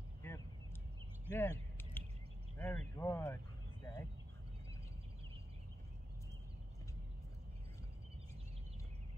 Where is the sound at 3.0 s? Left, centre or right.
Centre.